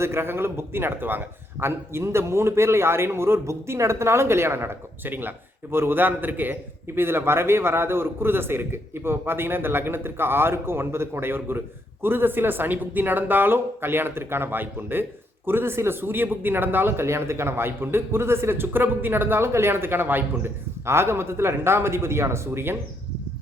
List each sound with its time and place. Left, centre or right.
0.0 s a man's voice: right